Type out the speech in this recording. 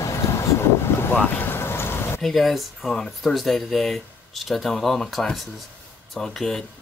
So goodbye. Hey guys, it's Thursday today. Just got done with all my classes. It's all good.